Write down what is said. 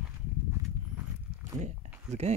Yeah, how's it going?